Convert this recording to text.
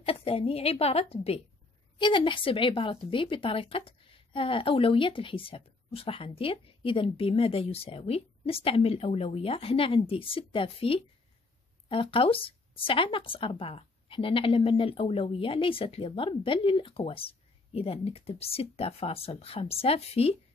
الثاني عبارة B. إذا نحسب عبارة B بطريقة أولويات الحساب. وش راح ندير؟ إذا B ماذا يساوي؟ نستعمل الأولوية. هنا عندي 6 في قوس 9 ناقص 4. احنا نعلم أن الأولوية ليست للضرب بل للأقواس. إذا نكتب 6.5 في.